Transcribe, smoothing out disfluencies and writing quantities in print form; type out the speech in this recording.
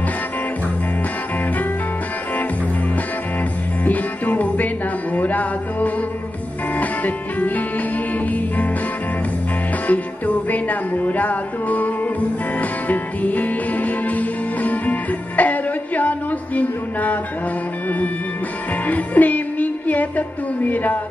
Estuve enamorado de ti, estuve enamorado de ti, pero ya no siento nada, ni me inquieta tu mirada.